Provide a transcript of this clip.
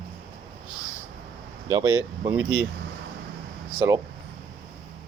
เดี๋ยวไปเบิ่งวิธี สลบ